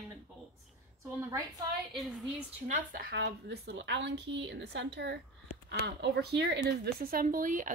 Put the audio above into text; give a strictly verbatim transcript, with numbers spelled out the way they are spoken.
Bolts. So on the right side, it is these two nuts that have this little Allen key in the center. Um, over here, it is this assembly.